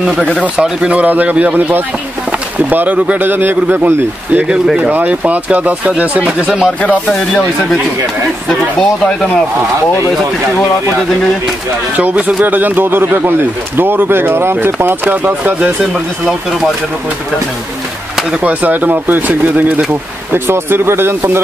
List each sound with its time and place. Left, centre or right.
0.0 s speech: centre
4.6 s speech: centre
4.9 s speech: right
6.8 s speech: centre
12.0 s speech: right
18.4 s speech: right